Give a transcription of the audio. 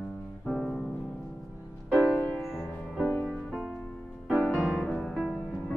(no speech)